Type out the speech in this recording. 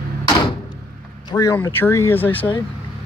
Three on the tree, as they say.